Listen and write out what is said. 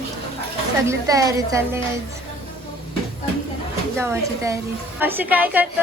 सगळी तयारी चालली गाईज, जेवाची तयारी. अशी काय करतो?